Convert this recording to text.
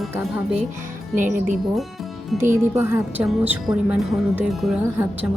হালকাভাবে নেড়ে দিব। দিয়ে দিব হাফ চামচ পরিমাণ হলুদের গুঁড়া, হাফ চামচ।